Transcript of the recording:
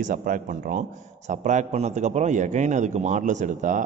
Subtract பண்ணுறோம். Subtract பண்ணதுக்கப்புறம் again அதுக்கு மாடுலஸ் எடுத்தால்.